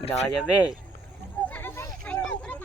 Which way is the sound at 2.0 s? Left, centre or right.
Centre.